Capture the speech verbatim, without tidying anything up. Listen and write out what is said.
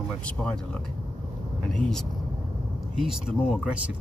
Web spider, look, and he's he's the more aggressive.